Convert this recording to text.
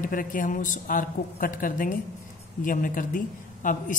पे रख के हम उस आर्क को कट कर देंगे। ये हमने कर दी। अब इस